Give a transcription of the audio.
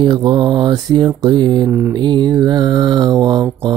Ghasiqin idza waqab.